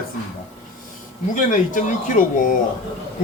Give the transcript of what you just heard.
있습니다. 무게는 2.6kg고.